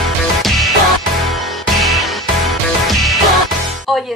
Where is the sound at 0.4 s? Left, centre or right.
Centre.